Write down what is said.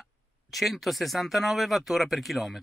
169 Wh per km.